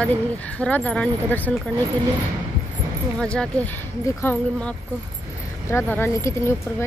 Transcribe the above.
राधा रानी के दर्शन करने के लिए। वहाँ जाके दिखाऊंगी मैं आपको राधा रानी कितनी ऊपर बैठी।